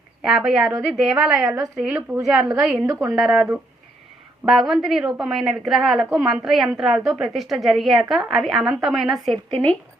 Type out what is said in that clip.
56వది, దేవాలయాల్లో స్త్రీలు పూజారులుగా ఎందుకు ఉండరాదు? భగవంతుని రూపమైన విగ్రహాలకు మంత్రయంత్రాలతో ప్రతిష్ఠ జరిగాక అవి అనంతమైన శక్తిని.